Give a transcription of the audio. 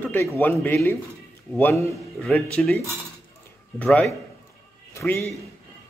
To take 1 bay leaf, 1 red chili dry, 3